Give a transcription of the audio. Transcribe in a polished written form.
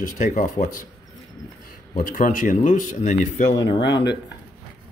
Just take off what's crunchy and loose, and then you fill in around it.